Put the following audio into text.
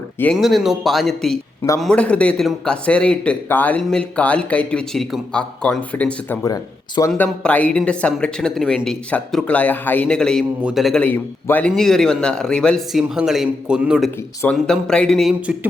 എങ്ങു നിന്നോ പാഞ്ഞെത്തി നമ്മുടെ ഹൃദയത്തിലും കസേരയിട്ട് കാലിന്മേൽ കാൽ കയറ്റി വെച്ചിരിക്കും ആ കോൺഫിഡൻസ് തമ്പുരാൻ. സ്വന്തം പ്രൈഡിന്റെ സംരക്ഷണത്തിന് വേണ്ടി ശത്രുക്കളായ ഹൈനകളെയും മുതലകളെയും വലിഞ്ഞു കയറി വന്ന റിവൽ സിംഹങ്ങളെയും കൊന്നൊടുക്കി സ്വന്തം പ്രൈഡിനെയും.